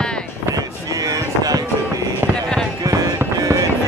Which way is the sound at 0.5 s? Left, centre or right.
Right.